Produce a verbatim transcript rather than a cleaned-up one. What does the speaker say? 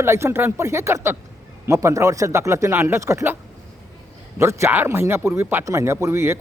Licence transfer हे करतात. मग पंधरा वर्षात दाखला त्यानं आणलाच कसला? जर चार महिन्यापूर्वी, पाच महिन्यापूर्वी, एक.